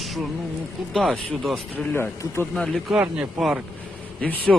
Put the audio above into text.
Що, ну куди сюди стрілять? Тут одна лікарня, парк і все.